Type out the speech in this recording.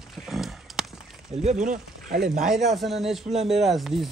Elbek, buni hali maydasini nechi puldan berasiz deysiz?